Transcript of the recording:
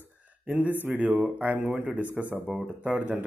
In this video, I am going to discuss about third generation.